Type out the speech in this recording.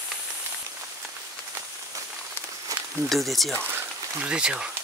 दुधे च्याउ। दुधे च्याउ।